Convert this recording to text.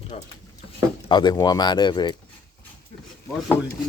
เอาแต่หัวมาเด้อพี่เล็ก บ่ตัวสิกิน